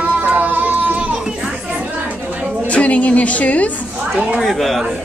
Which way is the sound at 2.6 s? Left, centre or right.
Left.